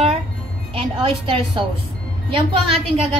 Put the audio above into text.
And oyster sauce. Yan po ang ating gagamitin.